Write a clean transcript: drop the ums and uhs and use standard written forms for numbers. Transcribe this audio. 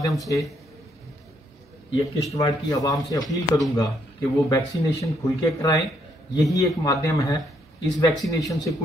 माध्यम से ये किश्तवाड़ की आवाम से अपील करूंगा कि वो वैक्सीनेशन खुल के कराएं। यही एक माध्यम है। इस वैक्सीनेशन से।